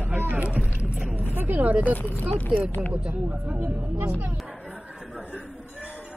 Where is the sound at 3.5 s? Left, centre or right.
Right.